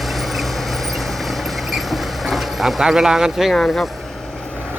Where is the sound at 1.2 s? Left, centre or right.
Centre.